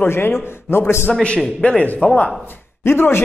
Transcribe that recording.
Hidrogênio não precisa mexer. Beleza, vamos lá. Hidrogênio.